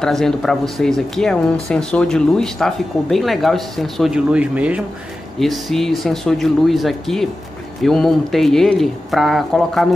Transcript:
Trazendo para vocês aqui é um sensor de luz, tá? Ficou bem legal esse sensor de luz mesmo. Esse sensor de luz aqui, eu montei ele para colocar no